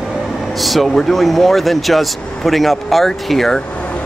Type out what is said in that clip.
So we're doing more than just putting up art here.